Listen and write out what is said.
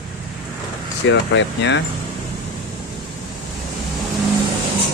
Seal klepnya.